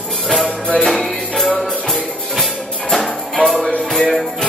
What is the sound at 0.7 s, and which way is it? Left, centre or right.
Music, centre.